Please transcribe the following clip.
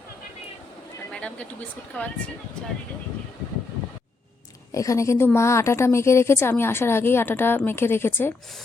আর ম্যাডামকে একটু বিস্কুট খাওয়াচ্ছি চা দিয়ে। এখানে কিন্তু মা আটাটা মেখে রেখেছে, আমি আসার আগেই আটাটা মেখে রেখেছে।